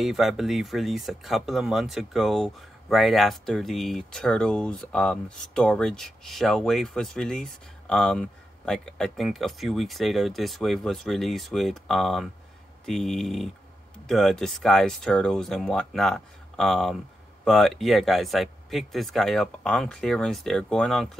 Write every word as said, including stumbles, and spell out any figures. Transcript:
I believe, released a couple of months ago, right after the Turtles um, storage shell wave was released. Um, like I think a few weeks later, this wave was released with um, the the disguised turtles and whatnot. Um, but yeah, guys, I picked this guy up on clearance. They're going on